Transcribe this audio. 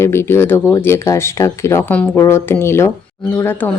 Video দেবো যে গাছটা কীরকম গ্রোথ নিল। বন্ধুরা, তোমরা।